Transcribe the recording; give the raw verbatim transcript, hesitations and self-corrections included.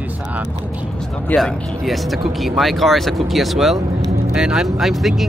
It's a cookie. It's not a Yeah. Zenki. Yes, it's a cookie. My car is a cookie as well. And I'm I'm thinking.